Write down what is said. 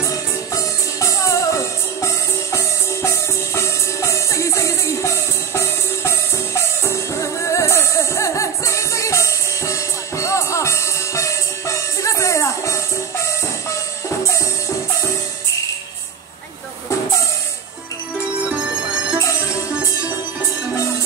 哦，说去说去说去，说去说去，哦哦，你较济啦。